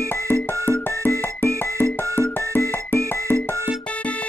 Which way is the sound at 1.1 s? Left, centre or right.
Left.